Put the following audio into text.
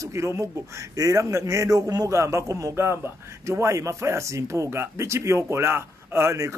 Omuggo era ngenda okumugambako, mugamba nti, "Waaye Mathias Mpuuga, biki byokola?" Ne.